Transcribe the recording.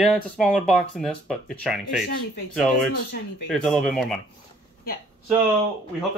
Yeah, it's a smaller box than this, but it's Shining Fates. It's Shining Fates. So it's Shining Fates. It's a little bit more money. Yeah. So we hope